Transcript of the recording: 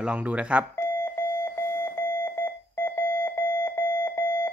ลองดูนะครับ